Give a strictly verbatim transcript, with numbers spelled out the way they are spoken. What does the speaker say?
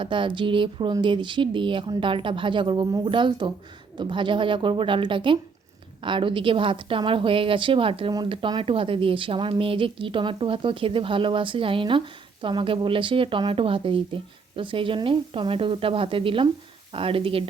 তা জিরে ফোড়ন দিয়ে দিচ্ছি, দিয়ে এখন ডালটা ভাজা করব। মুগ ডাল তো, তো ভাজা ভাজা করব ডালটাকে। আর ওদিকে ভাতটা আমার হয়ে গেছে, ভাতের মধ্যে টমেটো ভাতে দিয়েছি। আমার মেয়ে যে কী টমেটো ভাতও খেতে ভালোবাসে জানি না, তো আমাকে বলেছে যে টমেটো ভাতে দিতে, তো সেই জন্যে টমেটোটা ভাতে দিলাম। আর এদিকে।